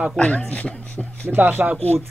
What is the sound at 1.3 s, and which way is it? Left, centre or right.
Speech, right.